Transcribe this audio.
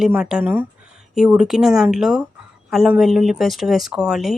Mutton. ఈ ఉడికిన దాంట్లో అల్లం వెల్లుల్లి పేస్ట్ వేసుకోవాలి.